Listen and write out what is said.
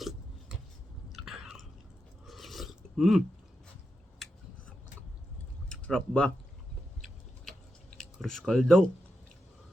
Sarap ba? Arroz caldo.